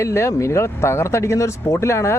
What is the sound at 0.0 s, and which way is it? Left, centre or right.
Speech, left.